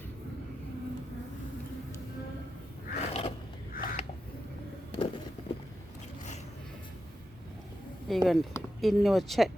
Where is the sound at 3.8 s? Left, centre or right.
Left.